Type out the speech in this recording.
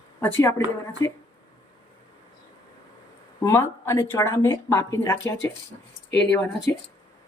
પછી આપણે લેવાના છે મગ અને ચણા મેં બાફીને રાખ્યા છે, એ લેવાના છે.